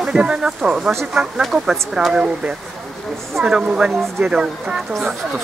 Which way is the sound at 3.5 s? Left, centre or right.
Centre.